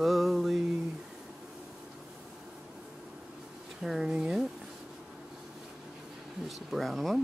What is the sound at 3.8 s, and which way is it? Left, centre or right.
Speech, centre.